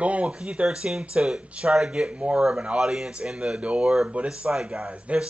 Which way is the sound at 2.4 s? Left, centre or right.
Centre.